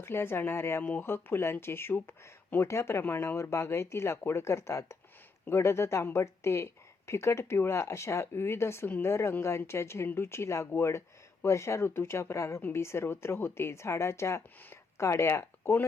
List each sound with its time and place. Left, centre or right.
0.0 s speech: left